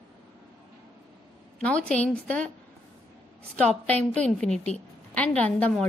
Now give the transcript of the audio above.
Now change the stop time to infinity and run the model.